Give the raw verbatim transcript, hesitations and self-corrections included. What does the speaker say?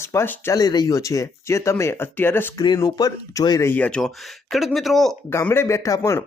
આસપાસ ચાલી રહ્યો છે, જે તમે અત્યારે સ્ક્રીન ઉપર જોઈ રહ્યા છો. ખેડૂત મિત્રો, ગામડે બેઠા પણ.